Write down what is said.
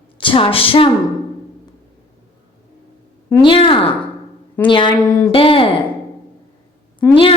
ചഷം. ഞ ഞണ്ട്. ഞ.